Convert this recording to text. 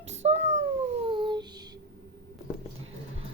Su olmuş.